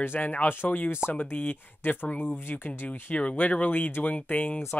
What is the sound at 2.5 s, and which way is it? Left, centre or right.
Speech, left.